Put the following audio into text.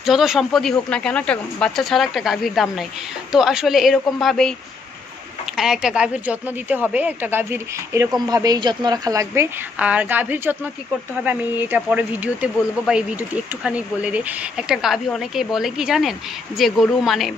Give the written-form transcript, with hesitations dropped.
যত সম্পদই হোক না কেন, একটা বাচ্চা ছাড়া একটা গাভীর দাম নাই। তো আসলে এরকমভাবেই একটা গাভীর যত্ন দিতে হবে, একটা গাভীর এরকমভাবেই যত্ন রাখা লাগবে। আর গাভীর যত্ন কী করতে হবে আমি এটা পরে ভিডিওতে বলবো, বা এই ভিডিওতে একটুখানি বলে দিই। একটা গাভী অনেকেই বলে কি জানেন, যে গরু মানে।